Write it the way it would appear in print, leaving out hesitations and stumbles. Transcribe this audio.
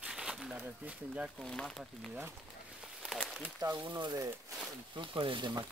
La resisten ya con más facilidad. Aquí está uno del surco de.